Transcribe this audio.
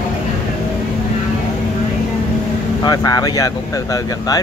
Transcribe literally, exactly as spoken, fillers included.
Thôi phà bây giờ cũng từ từ gần tới.